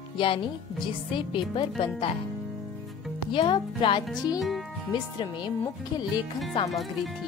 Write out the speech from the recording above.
यानी जिससे पेपर बनता है। यह प्राचीन मिस्र में मुख्य लेखन सामग्री थी।